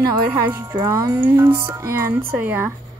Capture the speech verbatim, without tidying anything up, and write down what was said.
You know, it has drums, and so yeah.